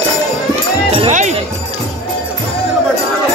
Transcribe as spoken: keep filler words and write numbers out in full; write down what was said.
चलो।